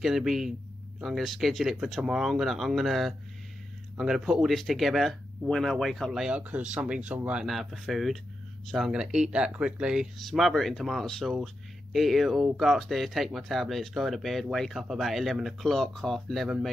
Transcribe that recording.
I'm gonna schedule it for tomorrow. I'm gonna put all this together when I wake up later, because something's on right now for food. So I'm gonna eat that quickly, smother it in tomato sauce, eat it all, go upstairs, take my tablets, go to bed, wake up about 11 o'clock, half 11.